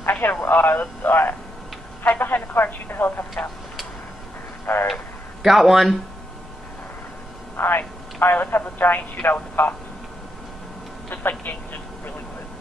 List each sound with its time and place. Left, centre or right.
0.0 s radio: left
0.5 s speech: left
4.7 s speech: left
5.4 s speech: centre
7.5 s speech: left
11.1 s speech: left